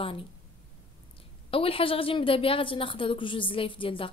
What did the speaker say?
أول حاجة غادي نبدا بها، غادي ناخذ هذوك جوج زلايف ديال.